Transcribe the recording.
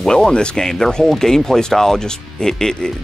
Well in this game. Their whole gameplay style just,